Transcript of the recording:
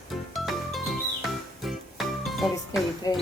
ನೋಡಿ ಸ್ನೇಹಿತರೆ.